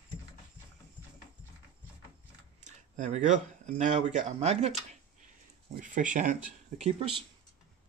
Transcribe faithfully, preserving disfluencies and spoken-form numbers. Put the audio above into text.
There we go. And now we get our magnet. We fish out the keepers.